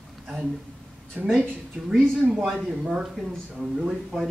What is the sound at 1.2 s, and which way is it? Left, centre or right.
Speech, right.